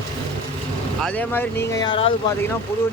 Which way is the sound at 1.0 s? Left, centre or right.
Centre.